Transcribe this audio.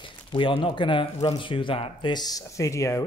We are not going to run through that. This video